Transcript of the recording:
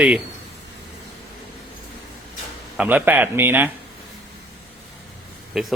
4 308มีนะ